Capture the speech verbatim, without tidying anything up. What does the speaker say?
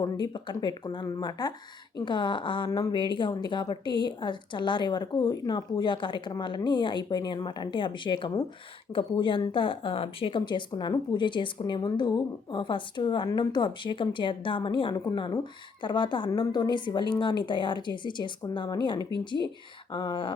వండి పక్కన పెట్టుకున్నాను అనమాట. ఇంకా ఆ అన్నం వేడిగా ఉంది కాబట్టి అది చల్లారే వరకు నా పూజా కార్యక్రమాలన్నీ అయిపోయినాయి అనమాట. అంటే అభిషేకము, ఇంకా పూజ అంతా అభిషేకం చేసుకున్నాను. పూజ చేసుకునే ముందు ఫస్ట్ అన్నంతో అభిషేకం చేద్దామని అనుకున్నాను. తర్వాత అన్నంతోనే శివలింగాన్ని తయారు చేసి చేసుకుందామని అనిపించి.